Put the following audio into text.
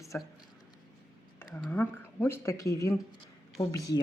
Так, ось такий він об'єм.